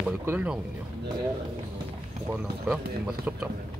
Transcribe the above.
걸 끊으려고 하고 있네요. 뭐가 나올까요? 입맛에 쩝쩝.